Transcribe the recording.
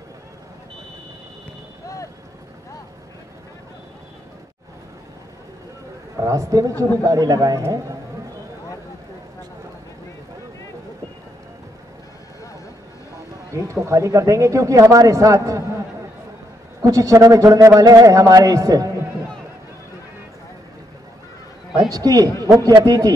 रास्ते में जो भी गाड़ी लगाए हैं, गेट को खाली कर देंगे, क्योंकि हमारे साथ कुछ ही क्षणों में जुड़ने वाले हैं हमारे इस मंच की मुख्य अतिथि।